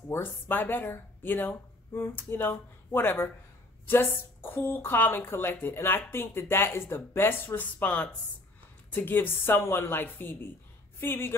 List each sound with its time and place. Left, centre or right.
0.1 s speech: left